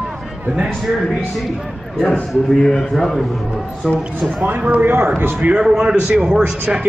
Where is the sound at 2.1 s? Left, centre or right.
Centre.